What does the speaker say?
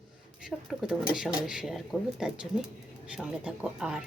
সবটুকু তোমাদের সঙ্গে শেয়ার করবো, তার জন্যে সঙ্গে থাকো। আর।